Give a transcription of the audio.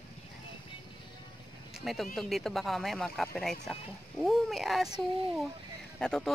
May tugtog dito, baka mamaya mga copyrights ako. May aso. Natutulog.